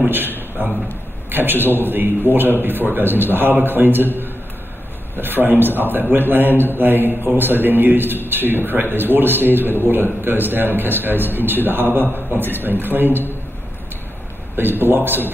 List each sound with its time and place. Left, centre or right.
0.6 s a man's voice: right
5.1 s a man's voice: right
14.6 s a man's voice: right